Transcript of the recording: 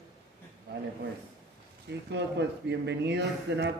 Vale, pues. Chicos, pues bienvenidos de nuevo.